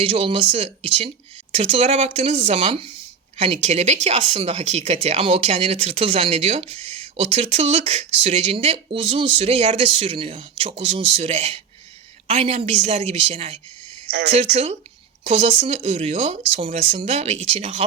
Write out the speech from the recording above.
Olması için tırtıllara baktığınız zaman hani kelebek ya aslında hakikati ama o kendini tırtıl zannediyor. O tırtıllık sürecinde uzun süre yerde sürünüyor. Çok uzun süre. Aynen bizler gibi Şenay. Evet. Tırtıl kozasını örüyor sonrasında ve içine